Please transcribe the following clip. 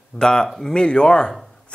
Da melhor